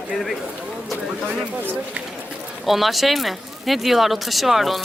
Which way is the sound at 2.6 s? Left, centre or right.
Centre.